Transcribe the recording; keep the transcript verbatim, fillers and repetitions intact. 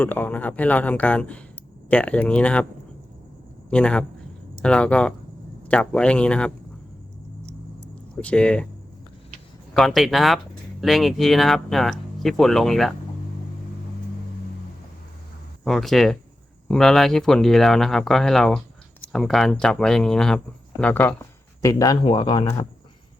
ลุดออกนะครับ ให้เราทำการแกะอย่างนี้นะครับ นี่นะครับ แล้วเราก็จับไว้อย่างนี้นะครับ โอเค ก่อนติดนะครับ เล็งอีกทีนะครับเนี่ยขี้ฝุ่นลงอีกแล้ว โอเคเมื่อไล่ขี้ฝุ่นดีแล้วนะครับ ก็ให้เราทำการจับไว้อย่างนี้นะครับ แล้วก็ติดด้านหัวก่อนนะครับ